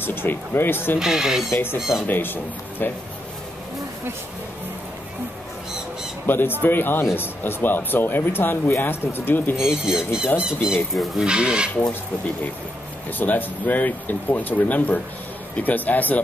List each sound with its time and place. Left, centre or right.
0.0 s speech: left
0.9 s speech: centre
1.5 s speech: left
1.8 s speech: centre
2.0 s speech: left
6.2 s speech: left
9.6 s speech: centre
13.2 s speech: left
15.5 s speech: left